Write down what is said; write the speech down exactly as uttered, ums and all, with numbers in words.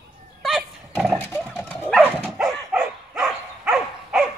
Tes.